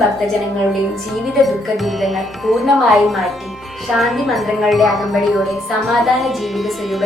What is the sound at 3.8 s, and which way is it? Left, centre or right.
A woman's voice, centre.